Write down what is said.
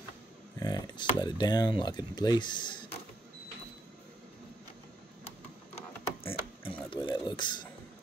Alright, slide it down, lock it in place. I don't like the way that looks.